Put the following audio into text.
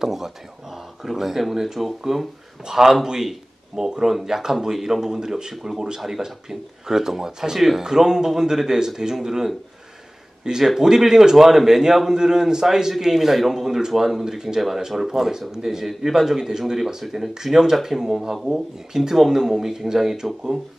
것 같아요. 아, 그렇기 때문에 조금 과한 부위, 뭐 그런 약한 부위 이런 부분들이 없이 골고루 자리가 잡힌. 그랬던 것 같아요. 사실 그런 부분들에 대해서 대중들은 이제 보디빌딩을 좋아하는 매니아분들은 사이즈 게임이나 이런 부분들을 좋아하는 분들이 굉장히 많아요. 저를 포함해서. 근데 이제 일반적인 대중들이 봤을 때는 균형 잡힌 몸하고 빈틈없는 몸이 굉장히 조금